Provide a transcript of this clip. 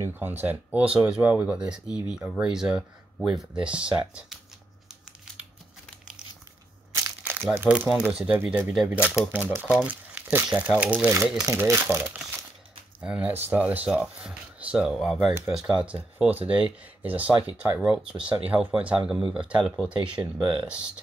New content. Also as well, we've got this Eevee Eraser with this set. Like Pokemon, go to www.pokemon.com to check out all their latest and greatest products. And let's start this off. So our very first card for today is a Psychic type Ralts with 70 health points, having a move of Teleportation Burst.